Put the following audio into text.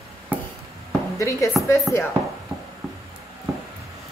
Um drink especial.